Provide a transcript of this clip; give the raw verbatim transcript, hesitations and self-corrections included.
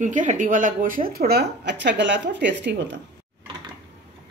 क्योंकि हड्डी वाला गोश्त है, थोड़ा अच्छा गला तो टेस्टी होता।